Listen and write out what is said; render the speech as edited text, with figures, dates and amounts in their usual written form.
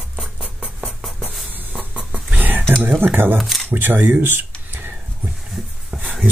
And the other colour which I use is